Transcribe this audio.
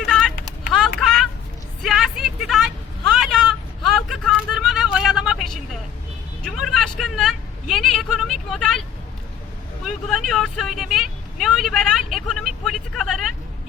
İktidar halka, siyasi iktidar hala halkı kandırma ve oyalama peşinde. Cumhurbaşkanının yeni ekonomik model uygulanıyor söylemi neoliberal ekonomik politikaların